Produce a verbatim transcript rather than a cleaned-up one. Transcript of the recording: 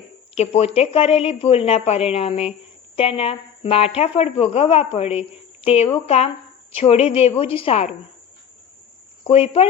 કે પોતે કરેલી ભૂલના પરિણામે તેના માઠા ફળ ભોગવવા પડે તેવું કામ છોડી દેવું જ સારું. કોઈપણ.